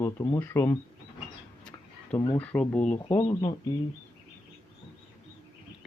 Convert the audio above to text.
Тому що було холодно і.